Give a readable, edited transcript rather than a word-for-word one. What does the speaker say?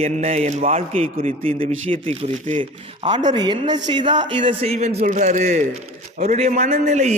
என்ன? என் வாழ்க்கையை குறித்து, இந்த விஷயத்தை குறித்து ஆண்டவர் என்ன செய்தா இதை செய்வேன்னு சொல்றாரு? அவருடைய மனநிலை.